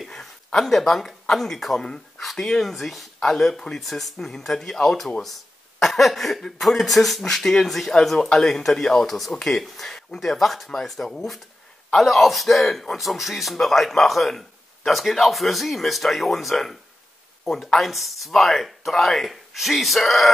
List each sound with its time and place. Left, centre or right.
0.1 s a sound: centre
1.3 s speech: centre
1.8 s speech: centre